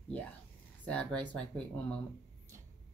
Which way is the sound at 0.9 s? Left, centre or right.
Centre.